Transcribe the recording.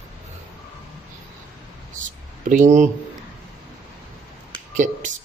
Spring cap.